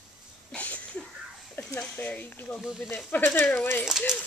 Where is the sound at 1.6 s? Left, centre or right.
Left.